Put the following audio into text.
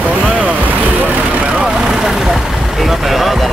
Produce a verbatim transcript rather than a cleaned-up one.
Kono ya. Peron. Peron.